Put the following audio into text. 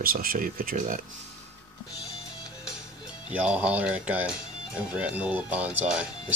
So I'll show you a picture of that. Y'all holler at guy over at Nola Bonsai.